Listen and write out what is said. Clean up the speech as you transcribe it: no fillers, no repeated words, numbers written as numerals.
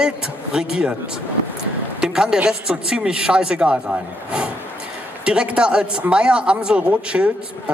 Regiert, dem kann der Rest so ziemlich scheißegal sein. Direkter als Mayer Amsel Rothschild,